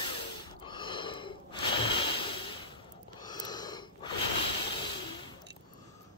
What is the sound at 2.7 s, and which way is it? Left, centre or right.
Snort, centre.